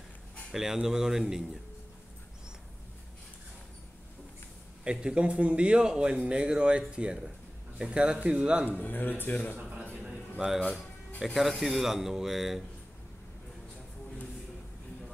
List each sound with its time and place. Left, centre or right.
0.5 s a man's voice: centre
5.0 s speech: right
8.6 s speech: left
9.6 s a sound: right
10.4 s a man's voice: centre